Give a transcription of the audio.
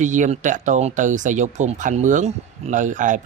យាមតាក់ទងទៅសយោភូមិផាន់មឿងនៅឯ